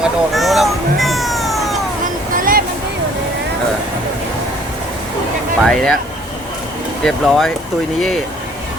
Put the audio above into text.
กระโดดไปนู้นแล้ว มันตอนแรกมันก็อยู่ในน้ำ เออ ไปแล้ว เรียบร้อย ตุยนี่เย่